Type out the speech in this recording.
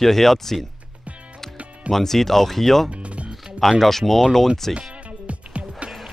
Hierher ziehen. Man sieht auch hier, Engagement lohnt sich.